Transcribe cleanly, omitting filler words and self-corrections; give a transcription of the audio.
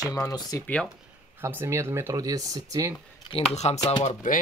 شيمانو سيبيا 500 المترو ديال 60، كاين ديال 45.